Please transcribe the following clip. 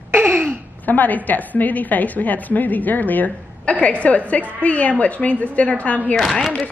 Somebody's got smoothie face. We had smoothies earlier. Okay, so it's 6 p.m., which means it's dinner time here. I am just